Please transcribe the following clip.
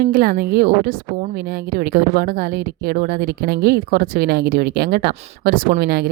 എങ്കിലാണെങ്കിൽ ഒരു സ്പൂൺ വിനാഗിരി ഒഴിക്കുക. ഒരുപാട് കാലം കേടുകൂടാതിരിക്കണമെങ്കിൽ കുറച്ച് വിനാഗിരി ഒഴിക്കാം കേട്ടോ. ഒരു സ്പൂൺ വിനാഗിരി.